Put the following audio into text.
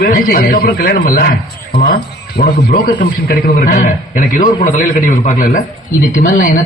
அதுக்கப்புறம் கல்யாணம் இல்ல. ஆமா, உனக்கு புரோக்கர் கமிஷன் கிடைக்கணுங்கிறக்காக எனக்கு ஏதோ ஒரு பொண்ண தலையில கட்டி வைக்க பாக்கல இல்ல? இதுக்கு மேல நான் என்ன?